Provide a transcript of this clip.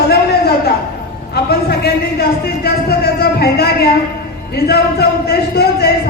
चालवले जातात. आपण सगळ्यांनी जास्तीत जास्त त्याचा फायदा घ्या. जिजाऊचा उद्देश तोच आहे.